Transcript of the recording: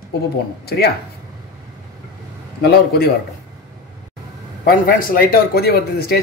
உப்பு போடணும். சரியா? நல்லா ஒரு கொதி வரட்டும். பாருங்க ஃப்ரெண்ட்ஸ், லைட்டாக ஒரு கொதி வருது. இந்த ஸ்டேஜ்.